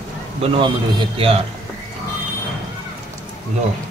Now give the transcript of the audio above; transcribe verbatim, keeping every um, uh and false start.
બનવા મળ્યું છે ત્યાર. જો.